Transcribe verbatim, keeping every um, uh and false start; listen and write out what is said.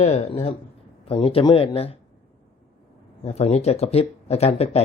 นะครับ ฝั่งนี้จะมืดนะ ฝั่งนี้จะกระพริบอาการแปลกๆ